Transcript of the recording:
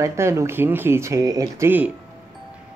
คาแรคเตอร์ดู cringe cliché edgy.